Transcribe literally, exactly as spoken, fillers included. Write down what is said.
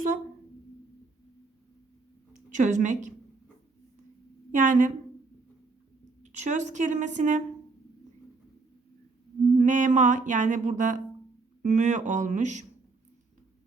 Çözmek. Yani çöz kelimesine M A, yani burada mü olmuş.